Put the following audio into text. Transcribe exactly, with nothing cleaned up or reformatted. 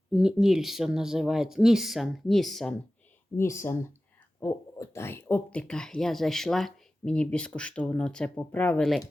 Ні- Нільсон називається. Ніссан, Ніссан, Ніссан. О, тай, оптика. Я зайшла, мені безкоштовно це поправили.